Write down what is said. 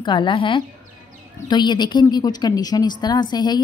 निकाला है। तो ये देखें इनकी कुछ कंडीशन इस तरह से है।